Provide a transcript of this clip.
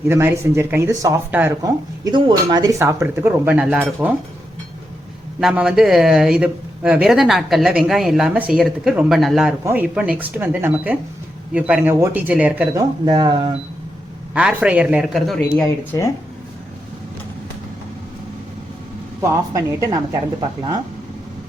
இது மாதிரி செஞ்சுருக்கேன். இது சாஃப்டாக இருக்கும். இதுவும் ஒரு மாதிரி சாப்பிட்றதுக்கு ரொம்ப நல்லா இருக்கும். நம்ம வந்து இது விரத நாட்களில் வெங்காயம் இல்லாமல் செய்யறதுக்கு ரொம்ப நல்லா இருக்கும். இப்போ நெக்ஸ்ட் வந்து நமக்கு இது பாருங்கள், ஓடிஜியில் இருக்கிறதும் இந்த ஏர் ஃப்ரையரில் இருக்கிறதும் ரெடி ஆயிடுச்சு. இப்போ ஆஃப் பண்ணிட்டு நாம் திறந்து பார்க்கலாம்.